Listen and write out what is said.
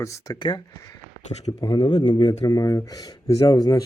Ось таке. Трошки погано видно, бо я тримаю. Взяв, значить.